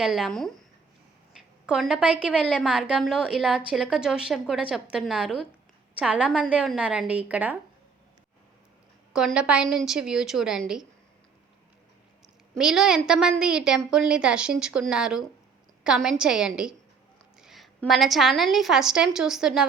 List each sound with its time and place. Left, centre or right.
0.0 s a woman's voice: centre
1.3 s a sound: centre
2.1 s a woman's voice: centre
9.1 s a woman's voice: centre
12.5 s a woman's voice: centre